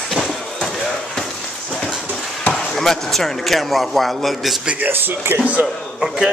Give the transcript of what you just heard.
I'm about to turn the camera off while I lug this big ass suitcase up, okay?